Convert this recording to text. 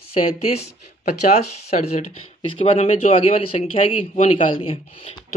37, 50, 67। इसके बाद हमें जो आगे वाली संख्या आएगी वो निकालनी है। तो।